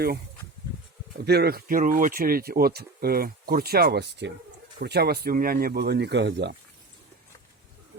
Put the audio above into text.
Во-первых, в первую очередь от курчавости. Курчавости у меня не было никогда.